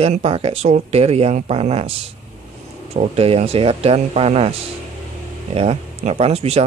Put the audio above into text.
Dan pakai solder yang panas, solder yang sehat dan panas ya. Nggak panas bisa